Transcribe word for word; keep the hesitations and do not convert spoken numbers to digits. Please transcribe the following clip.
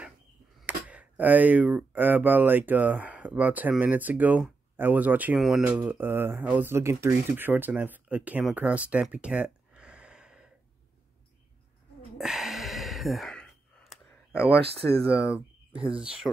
I about like uh about ten minutes ago, I was watching one of uh I was looking through YouTube Shorts and I, I came across Stampy Cat. I watched his uh his short.